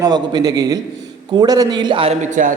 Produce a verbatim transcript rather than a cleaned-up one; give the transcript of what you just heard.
വകുപ്പിന്റെ കീഴിൽ കൂടരഞ്ഞിയിൽ ആരംഭിച്ച.